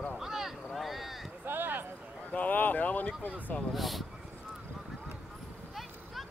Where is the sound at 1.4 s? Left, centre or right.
Right.